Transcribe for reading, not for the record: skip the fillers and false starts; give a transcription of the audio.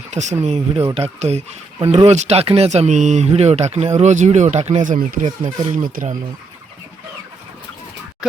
तसं मी व्हिडिओ टाकतोय, पण रोज व्हिडिओ टाकण्याचा मी प्रयत्न करेल मित्रांनो.